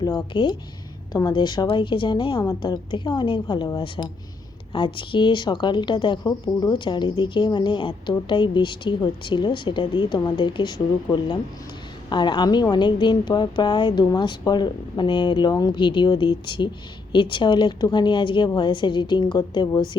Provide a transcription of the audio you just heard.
ব্লগে তোমাদের সবাইকে জানাই আমার তরফ থেকে অনেক ভালোবাসা। আজকে সকালটা দেখো পুরো চারিদিকে মানে এতটাই বৃষ্টি হচ্ছিল, সেটা দিয়ে তোমাদেরকে শুরু করলাম। আর আমি অনেক দিন পর, প্রায় 2 মাস পর মানে লং ভিডিও দিচ্ছি। ইচ্ছা হলে একটুখানি আজকে ভয়েস এডিটিং করতে বসি।